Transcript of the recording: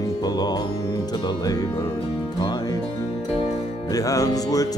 Belong to the labouring kind. Me hands were